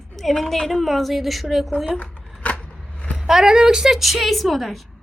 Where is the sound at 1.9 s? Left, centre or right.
Left.